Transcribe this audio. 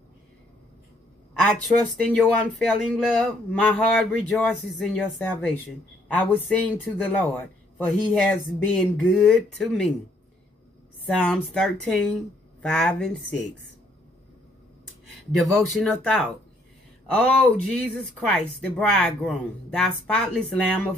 I trust in your unfailing love. My heart rejoices in your salvation. I will sing to the Lord, for he has been good to me. Psalms 13, 5 and 6. Devotional thought. Oh, Jesus Christ, the bridegroom, thy spotless Lamb of